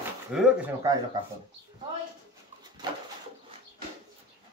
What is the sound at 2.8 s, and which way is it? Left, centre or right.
Bird, centre.